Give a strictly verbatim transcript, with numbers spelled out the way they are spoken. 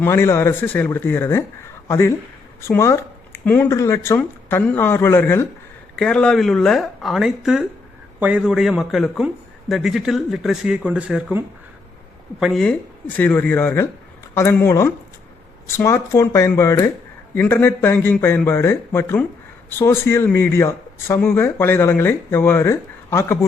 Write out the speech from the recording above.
மாநில அரசு செயல்படுத்துகிறது. அதில் சுமார் மூன்று லட்சம் தன்னார்வலர்கள் கேரளாவில் உள்ள அனைத்து வயதுடைய மக்களுக்கும் இந்த டிஜிட்டல் லிட்ரஸியை கொண்டு சேர்க்கும் பணியை செய்து வருகிறார்கள். அதன் மூலம் ஸ்மார்ட் ஃபோன் பயன்பாடு, இன்டர்நெட் பேங்கிங் பயன்பாடு மற்றும் சோசியல் மீடியா, சமூக வலைதளங்களை எவ்வாறு ஆக்கப்பூர்வ.